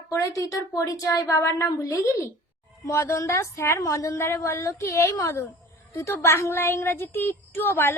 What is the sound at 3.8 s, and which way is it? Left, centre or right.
Speech, left.